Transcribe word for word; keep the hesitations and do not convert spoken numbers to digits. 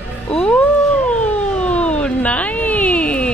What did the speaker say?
Ooh, nice.